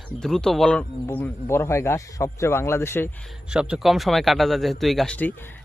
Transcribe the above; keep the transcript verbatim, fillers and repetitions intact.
দ্রুত বড় হয় ঘাস, সবচেয়ে বাংলাদেশে সবচেয়ে কম সময় কাটা যায় যেহেতু এই ঘাসটি।